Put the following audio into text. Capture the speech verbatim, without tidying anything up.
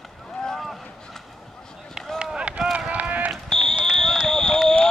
Let's go, Ryan!